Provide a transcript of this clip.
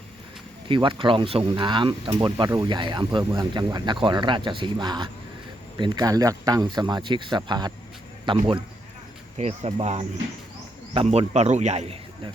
ที่วัดคลองส่งน้ำตำบลปะรูใหญ่อำเภอเมืองจังหวัดนครราชสีมา เป็นการเลือกตั้งสมาชิกสภา ตำบล เทศบาล ตำบลปะรุใหญ่